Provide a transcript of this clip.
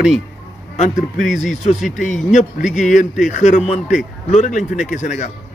Nii entreprise yi, sociétés yi, ñëpp liggéeyante, xërëmante, loolu rek lañ fi nekkee Sénégal.